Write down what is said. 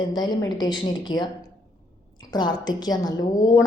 എന്തായാലും മെഡിറ്റേഷൻ ഇരിക്കുക, പ്രാർത്ഥിക്കുക, നല്ലോണം.